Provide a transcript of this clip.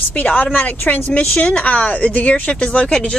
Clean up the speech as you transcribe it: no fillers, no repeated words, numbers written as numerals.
Speed automatic transmission. The gear shift is located just